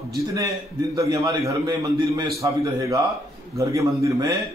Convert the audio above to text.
जितने दिन तक ये हमारे घर में मंदिर में स्थापित रहेगा, घर के मंदिर में।